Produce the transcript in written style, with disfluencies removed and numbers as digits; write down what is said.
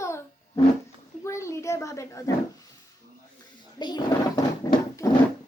কুকুরের লিডার ভাবেন। ও দাঁড়াও, এটা হিল।